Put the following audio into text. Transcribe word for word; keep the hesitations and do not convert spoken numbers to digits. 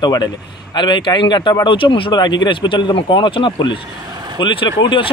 ବାଡ଼େଇଲେ। ଆରେ ଭାଇ, କାହିଁକି ଗାଡ଼ିଟା ବାଡ଼ଉଛ? ମୁଁ ସେଠୁ ରାଗିକିରି ଆସି ପଚାରିଲି, ତୁମେ କ'ଣ ଅଛ? ନା ପୋଲିସ। ପୋଲିସରେ କେଉଁଠି ଅଛ?